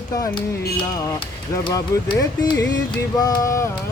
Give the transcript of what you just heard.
सुलतानीला जबाब देती जिबा.